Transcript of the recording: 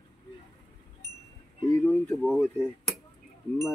Heroine तो बहुत है।